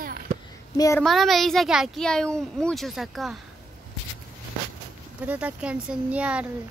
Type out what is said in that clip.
Mi hermana me dice que aquí hay muchos acá. Puedo que enseñar.